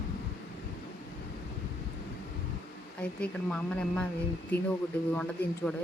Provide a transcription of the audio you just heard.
అయితే ఇక్కడ మా అమ్మని, అమ్మ తిని ఒకటి వండ తిని చూడవే.